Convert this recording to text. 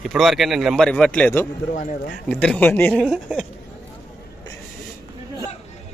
ఇప్పటి వరకైనా నెంబర్ ఇవ్వట్లేదు. నిద్ర. నిద్ర.